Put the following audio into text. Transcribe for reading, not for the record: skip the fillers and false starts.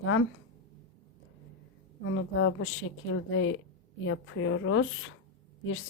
Onu da bu şekilde yapıyoruz. 1